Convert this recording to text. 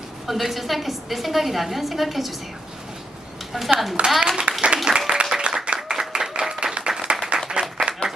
권도희 생각했을 때 생각이 나면 생각해 주세요. 감사합니다. 네, 안녕하세요.